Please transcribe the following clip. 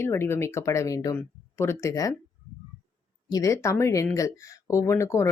வடிவமைக்கப்பட வேண்டும். பொறுத்துக. இது தமிழ் எண்கள் ஒவ்வொன்றுக்கும் ஒரு.